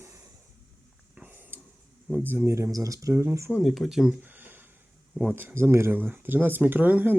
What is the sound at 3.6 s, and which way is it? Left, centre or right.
Speech, centre.